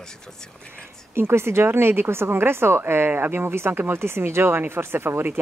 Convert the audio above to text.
Situazione. Grazie. In questi giorni di questo congresso abbiamo visto anche moltissimi giovani, forse favoriti.